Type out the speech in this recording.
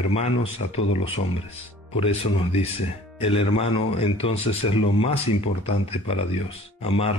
Hermanos a todos los hombres. Por eso nos dice, el hermano entonces es lo más importante para Dios. Amar.